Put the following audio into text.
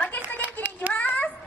負けじと元気にいきます。